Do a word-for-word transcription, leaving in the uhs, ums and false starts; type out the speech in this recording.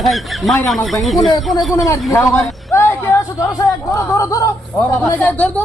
ভাই মাইরা আমার ভেঙে কোনে কোনে কোনে মার দিলি? হ্যাঁ ভাই। এই কে আছে? ধরো সে, ধরো ধরো ধরো। ও বাবা। ধর ধর।